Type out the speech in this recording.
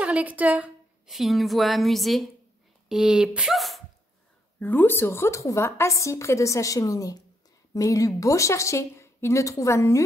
Cher lecteur, fit une voix amusée. Et piouf! Loup se retrouva assis près de sa cheminée. Mais il eut beau chercher, il ne trouva nulle